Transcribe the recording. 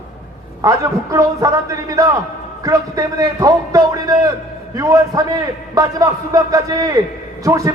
아주 부끄러운 사람들입니다. 그렇기 때문에 더욱더 우리는 6월 3일 마지막 순간까지 조심.